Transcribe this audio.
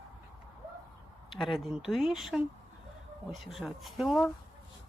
Red Intuition. Ось вже оцвіла.